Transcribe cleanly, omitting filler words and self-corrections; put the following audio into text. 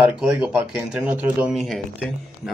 Dar código para que entren otros dos, mi gente.